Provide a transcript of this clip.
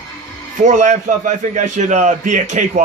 4 laps left. I think I should be a cakewalk.